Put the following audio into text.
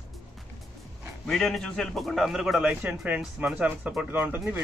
వీడియోని చూసి వెళ్ళిపోకుండా అందరూ కూడా లైక్ చేయండి ఫ్రెండ్స్, మన ఛానల్ సపోర్ట్గా ఉంటుంది.